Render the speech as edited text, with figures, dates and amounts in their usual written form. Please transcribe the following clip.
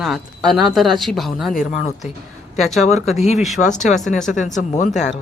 मनात अनादराची भावना निर्माण होते. त्याच्यावर कधीही विश्वास ठेवायचा नाही असं त्यांचं मन तयार होतं.